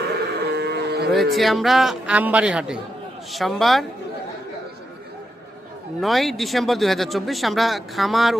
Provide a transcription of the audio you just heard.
রয়েছে আমরা আমবাড়ি হাটে, সোমবার 9 ডিসেম্বর 2024। আমরা খামার।